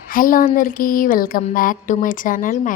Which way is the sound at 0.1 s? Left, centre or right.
Left.